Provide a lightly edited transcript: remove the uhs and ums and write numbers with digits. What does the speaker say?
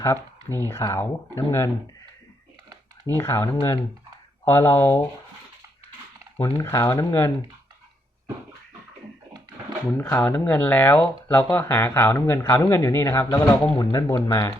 ครับ นี่ขาวน้ำเงิน นี่ขาวน้ำเงิน พอเรา หมุนขาวน้ำเงิน หมุนขาวน้ำเงินแล้ว เราก็หาขาวน้ำเงินขาวน้ำเงินอยู่นี่นะครับ แล้วก็เราก็หมุนด้านบนมา